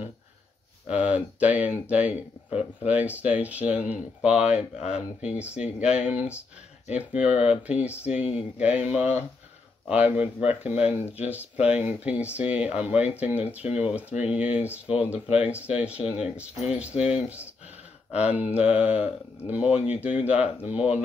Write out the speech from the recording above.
Day and date PlayStation 5 and PC games. If you're a PC gamer, I would recommend just playing PC and waiting the 2 or 3 years for the PlayStation exclusives. And the more you do that, the more